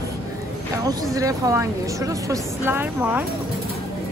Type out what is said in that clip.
Yani 30 liraya falan geliyor. Şurada sosisler var.